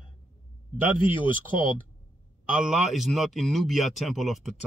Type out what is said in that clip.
That video is called Allah is Not in Nubia Temple of Ptah.